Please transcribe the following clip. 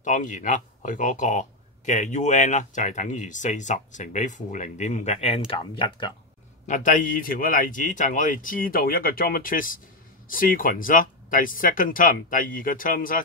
當然啦，佢嗰個嘅 UN 啦就係等於40乘比負0.5嘅 n 減1㗎。嗱，第二條嘅例子就係我哋知道一個 geometric sequence 啦，第 second term 第二個 terms 啦。